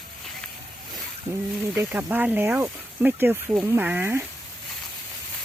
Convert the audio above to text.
ได้กลับบ้านแล้ว ไม่เจอฝูงหมา